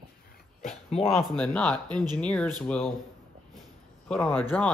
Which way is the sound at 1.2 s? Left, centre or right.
Centre.